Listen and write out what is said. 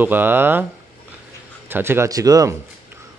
자, 제가 지금